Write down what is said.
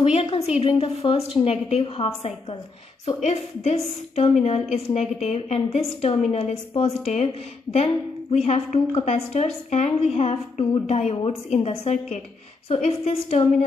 We are considering the first negative half cycle. So if this terminal is negative and this terminal is positive, then we have two capacitors and we have two diodes in the circuit. So if this terminal